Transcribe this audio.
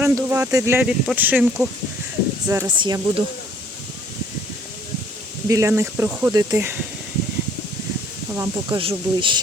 Орендувати для відпочинку. Зараз я буду біля них проходити, вам покажу ближче.